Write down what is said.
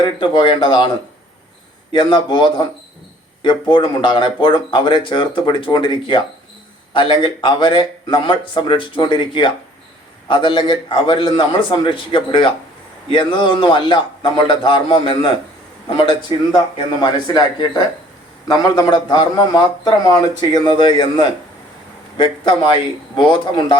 വേറിട്ട് പോകേണ്ടതാണ് എന്ന ബോധം എപ്പോഴും ഉണ്ടാകണം. എപ്പോഴും അവരെ ചേർത്ത് പിടിച്ചുകൊണ്ടിരിക്കുക, അല്ലെങ്കിൽ അവരെ നമ്മൾ സംരക്ഷിച്ചുകൊണ്ടിരിക്കുക, അതല്ലെങ്കിൽ അവരിൽ നിന്ന് നമ്മൾ സംരക്ഷിക്കപ്പെടുക എന്നതൊന്നുമല്ല നമ്മളുടെ ധർമ്മം എന്ന് നമ്മുടെ ചിന്ത എന്ന് മനസ്സിലാക്കിയിട്ട് നമ്മൾ നമ്മുടെ ധർമ്മം മാത്രമാണ് ചെയ്യുന്നത് എന്ന് വ്യക്തമായി ബോധമുണ്ടാ.